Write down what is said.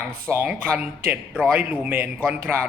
2,700 ลูเมน contrast